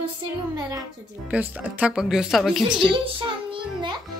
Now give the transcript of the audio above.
Gösteriyorum, merak ediyorum. Göster, tak bak, göster bakayım. Bizim bilim şenliğinde.